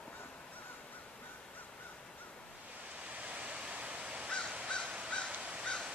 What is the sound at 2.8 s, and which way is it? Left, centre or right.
Honk, right.